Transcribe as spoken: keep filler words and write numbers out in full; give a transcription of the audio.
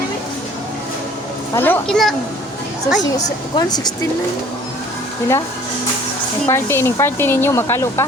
Halo? Kina. Sa si sa, kuan sixteen na. Pila? Ning party, ning party ninyo makalo ka.